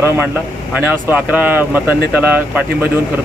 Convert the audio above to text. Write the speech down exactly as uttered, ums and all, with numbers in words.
मांडला आणि आज तो अकरा मतांनी त्याला पाठिंबा देऊन खरं.